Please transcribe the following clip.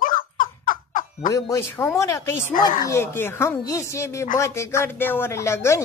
वो बस हमारा किस्मत ये कि हम जिससे भी बात करते और लगन।